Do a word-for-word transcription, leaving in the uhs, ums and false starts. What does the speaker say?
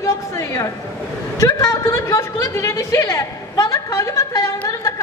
Yok sayıyor. Kürt halkının coşkulu direnişiyle Van'a kayyum atayanların da